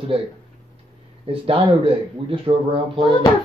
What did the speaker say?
Today. It's Dino Day. We just drove around playing.